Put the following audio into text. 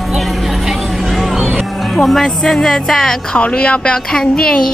我们现在在考虑要不要看电影。